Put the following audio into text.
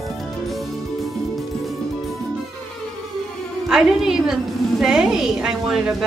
I didn't even say I wanted a